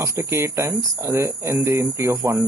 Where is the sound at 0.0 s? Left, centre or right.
Right.